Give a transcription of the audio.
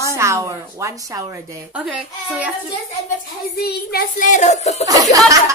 Shower. One shower a day. Okay, so we have to just advertising Nestle.